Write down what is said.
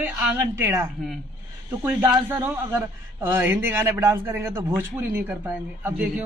आंगन टेढ़ा। तो कोई डांसर हो, अगर हिंदी गाने पे डांस करेंगे तो भोजपुरी नहीं कर पाएंगे। अब देखिए।